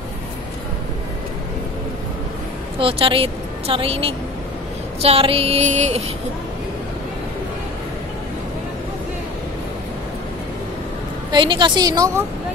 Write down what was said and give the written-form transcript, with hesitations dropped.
Oh, cari ini. Cari. Ini kasino kok.